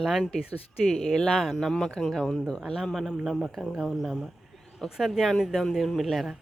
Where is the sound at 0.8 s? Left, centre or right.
Centre.